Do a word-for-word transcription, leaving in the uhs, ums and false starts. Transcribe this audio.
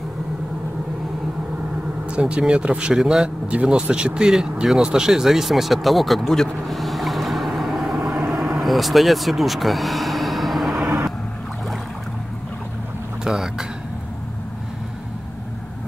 Сантиметров, ширина девяносто четыре девяносто шесть, в зависимости от того, как будет стоять сидушка. Так.